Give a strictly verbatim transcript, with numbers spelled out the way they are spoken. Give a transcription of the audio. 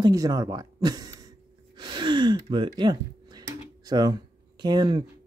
Think he's an Autobot. But yeah, so can.